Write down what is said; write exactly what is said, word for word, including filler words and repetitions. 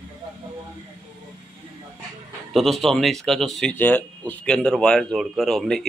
तो दोस्तों हमने इसका जो स्विच है उसके अंदर वायर जोड़कर हमने।